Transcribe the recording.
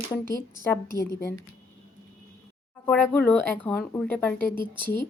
আইকনটি চাপ দিয়ে দিবেন। পাকোড়াগুলো এখন উল্টে পাল্টে দিচ্ছি।